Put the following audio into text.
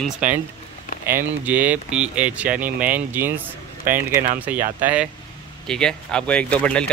Jeans pant MJPH यानी man jeans pant के नाम से ही आता है, ठीक है। आपको एक दो बंडल।